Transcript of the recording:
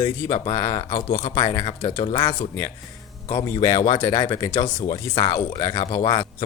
ยที่แบบมาเอาตัวเข้าไปนะครับแต่จนล่าสุดเนี่ย ก็มีแววว่าจะได้ไปเป็นเจ้าสัวที่ซาอุแล้วครับเพราะว่าส